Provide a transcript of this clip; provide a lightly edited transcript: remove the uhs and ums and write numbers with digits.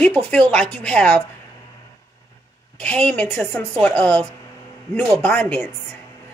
People feel like you have came into some sort of new abundance.